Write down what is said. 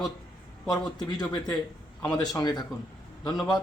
পরবর্তী ভিডিও পেতে আমাদের সঙ্গে থাকুন। ধন্যবাদ।